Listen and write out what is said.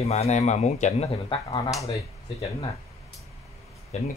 Khi mà anh em mà muốn chỉnh thì mình tắt on off đi, sẽ chỉnh nè, chỉnh.